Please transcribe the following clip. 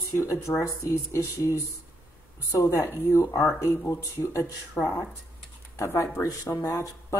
To address these issues so that you are able to attract a vibrational match.